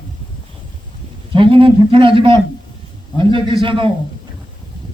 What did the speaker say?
조금은 불편하지만 앉아 계셔도.